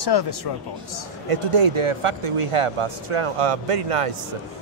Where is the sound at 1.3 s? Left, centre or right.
Right.